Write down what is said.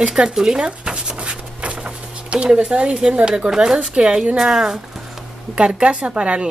Es cartulina. Y lo que estaba diciendo, recordaros que hay una carcasa para